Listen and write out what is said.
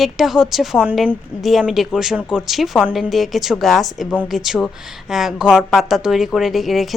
কেকটা হচ্ছে ফন্ডেন্ট দিয়ে আমি ডেকোরেশন করছি। ফন্ডেন্ট দিয়ে কিছু গাছ এবং কিছু ঘর পাতা তৈরি করে রেখে।